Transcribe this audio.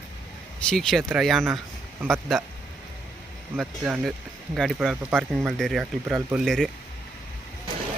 ಶ್ರೀ ಕ್ಷೇತ್ರ ಯಾನ ಬತ್ತ ಬತ್ತಂಡು. ಗಾಡಿ ಪೂರ ಅಲ್ಪ ಪಾರ್ಕಿಂಗ್ ಮಲ್ದೇರಿ, ಅಕ್ಲು ಪೂರ ಅಲ್ಪ ಉಲ್ಲೇರಿ.